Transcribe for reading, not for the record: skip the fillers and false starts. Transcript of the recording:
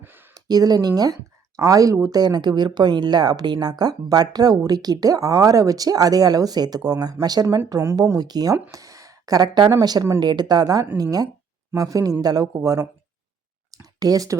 இதில் நீங்கள் ஆயில் ஊற்ற எனக்கு விருப்பம் இல்லை அப்படின்னாக்கா பட்டரை உருக்கிட்டு ஆற வச்சு அதே அளவு சேர்த்துக்கோங்க. மெஷர்மெண்ட் ரொம்ப முக்கியம். கரெக்டான மெஷர்மெண்ட் எடுத்தால் தான் நீங்கள் மஃபின் இந்த அளவுக்கு வரும். டேஸ்ட்.